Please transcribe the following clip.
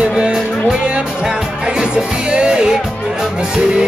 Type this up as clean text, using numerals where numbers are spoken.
Living way uptown. I used to be a hick, but I'm a city.